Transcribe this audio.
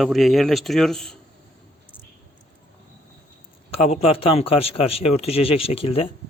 Buraya yerleştiriyoruz. Kabuklar tam karşı karşıya örtüşecek şekilde.